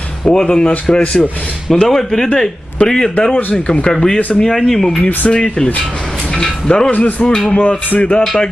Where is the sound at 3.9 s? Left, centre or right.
Centre.